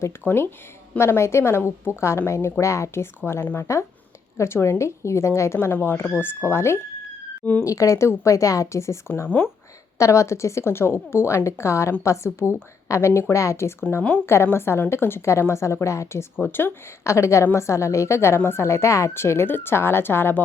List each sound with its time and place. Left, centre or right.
0.2 s speech: right
0.9 s a woman's voice: left
7.6 s a woman's voice: left
9.2 s a woman's voice: left
10.0 s a woman's voice: left
16.4 s a woman's voice: left
17.0 s a woman's voice: left